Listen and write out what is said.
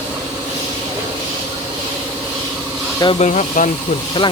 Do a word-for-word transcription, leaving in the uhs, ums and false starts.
ก็เบิ่งครับตอนคุณกำลัง